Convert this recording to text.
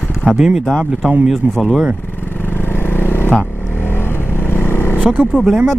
A BMW tá o mesmo valor? Tá. Só que o problema é